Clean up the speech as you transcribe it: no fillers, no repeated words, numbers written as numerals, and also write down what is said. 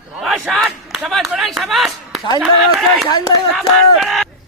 শাবাশ, শাবাশ, শাবাশ। শাহিন ভাই আছে, শাহিন ভাই আছে।